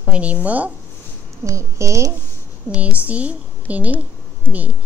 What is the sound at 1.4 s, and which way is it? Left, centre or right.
Speech, right.